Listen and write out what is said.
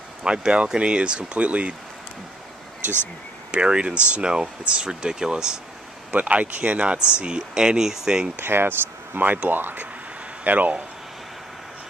My balcony is completely just buried in snow. It's ridiculous. But I cannot see anything past my block at all.